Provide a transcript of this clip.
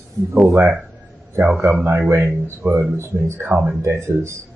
You call that Chao Kam Nai Weng's word, which means karmic debtors.